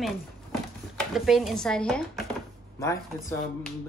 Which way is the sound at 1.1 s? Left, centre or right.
Centre.